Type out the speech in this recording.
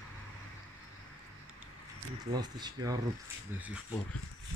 Вот ласточки орут до сих пор.